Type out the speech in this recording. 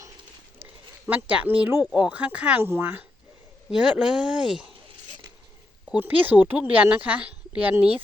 มันจะมีลูกออกข้างๆหัว เยอะเลย ขุดพิสูจน์ทุกเดือนนะคะ เดือนนี้